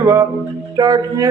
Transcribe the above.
Tak.